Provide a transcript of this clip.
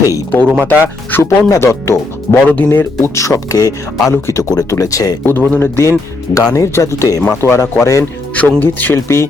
পৌরমাতা সুপর্ণা দত্ত বড়দিনের উৎসবকে আলোকিত করে তুলেছে। উদ্বোধনের দিন গানের জাদুতে মাতোয়ারা করেন সঙ্গীত শিল্পী।